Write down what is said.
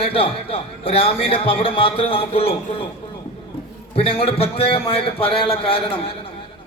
കേട്ടോ. ഒരു ആമീന്റെ പവർ മാത്രമേ നമുക്കുള്ളൂ. പിന്നെ അങ്ങോട്ട് പ്രത്യേകമായിട്ട് പറയാനുള്ള കാരണം,